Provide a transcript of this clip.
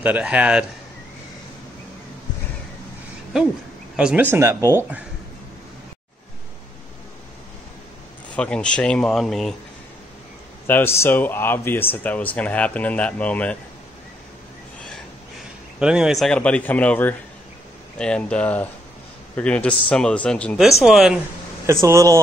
That it had. Oh, I was missing that bolt. Fucking shame on me. That was so obvious that that was going to happen in that moment. But anyways, I got a buddy coming over, and we're going to disassemble this engine. This one, it's a little